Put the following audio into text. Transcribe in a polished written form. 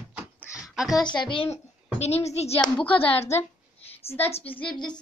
Arkadaşlar benim izleyeceğim bu kadardı. Siz de açıp izleyebilirsiniz.